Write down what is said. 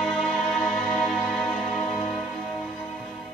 (no speech)